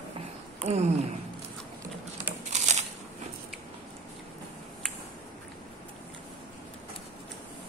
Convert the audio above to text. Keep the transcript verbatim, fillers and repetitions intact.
Mm.